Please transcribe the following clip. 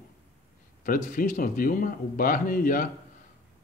Fred Flintstone, a Vilma, o Barney e a